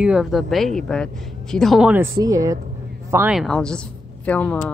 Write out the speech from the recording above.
Of the bay, but if you don't want to see it, fine, I'll just film.